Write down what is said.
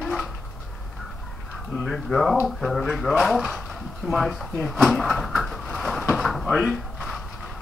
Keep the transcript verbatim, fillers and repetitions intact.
Legal, cara, legal. O que mais que tem aqui? Aí.